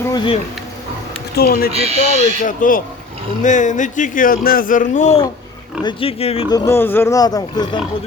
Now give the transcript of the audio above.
Друзі, хто не цікавиться, то не тільки одне зерно, не тільки від одного зерна, там хтось там.